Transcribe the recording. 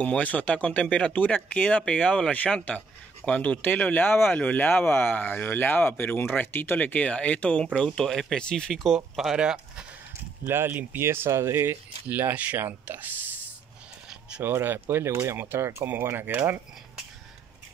Como eso está con temperatura, queda pegado a la llanta. Cuando usted lo lava, lo lava, lo lava, pero un restito le queda. Esto es un producto específico para la limpieza de las llantas. Yo ahora después les voy a mostrar cómo van a quedar.